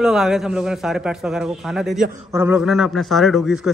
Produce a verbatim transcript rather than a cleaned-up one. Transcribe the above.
लोग आ गए थे, हम लोगों ने सारे पेट्स वगैरह को खाना दे दिया और हम लोगों ने ना अपने सारे डॉगीज को।